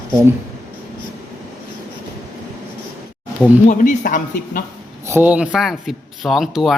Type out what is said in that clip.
ผม งวดวันที่ 30 เนาะ โครงสร้าง 12 ตัว